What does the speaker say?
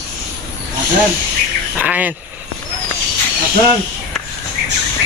আহেন। আহেন। আসেন।